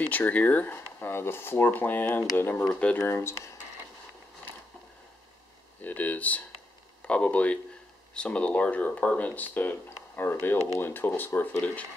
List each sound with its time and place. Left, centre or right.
0.0 s speech: left
2.6 s speech: centre
3.0 s speech: left
5.8 s speech: left